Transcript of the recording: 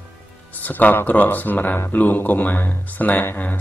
ស្កប់គ្រាប់សម្រាប់លួងកុមារស្នេហា។